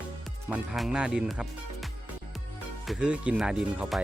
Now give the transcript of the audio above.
มันพังหน้าดินครับ ก็คือกินหน้าดินเข้าไป